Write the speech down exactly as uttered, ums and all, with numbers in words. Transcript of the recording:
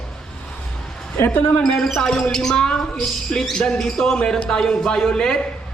Ito naman, meron tayong limang split dan dito. Meron tayong violet,